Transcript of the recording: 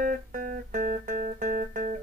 (no speech)